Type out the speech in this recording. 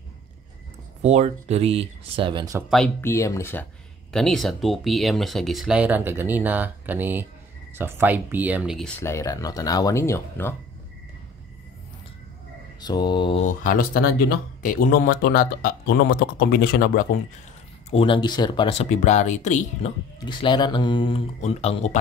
437 sa 5 PM ni siya. Kani sa 2 PM ni siya gislayran kaganina, kani sa 5 PM ni gislayran, no? Tanawan ninyo, no? So halos tanan jud, no? Kay uno man to nato, uno man to ka kombinasyon na bro akong unang gi-share para sa February 3, no? Gislayran ang upat.